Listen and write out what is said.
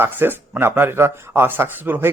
Success, মানে আপনার এটা সাকসেসফুল হয়ে।